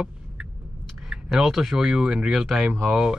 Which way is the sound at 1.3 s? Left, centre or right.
Centre.